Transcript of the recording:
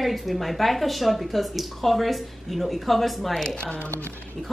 It with my biker short because it covers, you know, it covers my